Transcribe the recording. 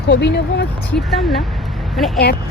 ছবি নেবো, ছিঁড়তাম না, মানে।